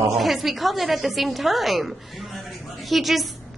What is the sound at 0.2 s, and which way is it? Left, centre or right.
A woman's voice, centre.